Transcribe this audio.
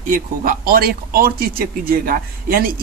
1 होगा। और एक और चीज चेक कीजिएगा, यानी।